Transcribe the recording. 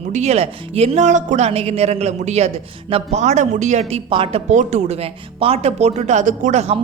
முடியலை. என்னால் கூட அநேக நேரங்களை முடியாது. நான் பாட முடியாட்டி பாட்டை போட்டு விடுவேன். பாட்டை போட்டுட்டு அது கூட ஹம்.